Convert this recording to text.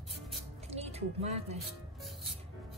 ที่นี่ถูกมากเลย